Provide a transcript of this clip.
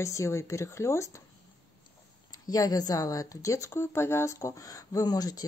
Красивый перехлёст. Я вязала эту детскую повязку. Вы можете